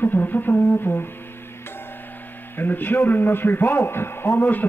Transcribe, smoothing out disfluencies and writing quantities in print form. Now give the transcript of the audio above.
And the children must revolt almost.